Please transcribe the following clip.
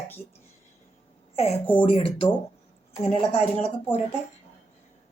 കോടിയെടുത്തോ, അങ്ങനെയുള്ള കാര്യങ്ങളൊക്കെ പോരട്ടെ.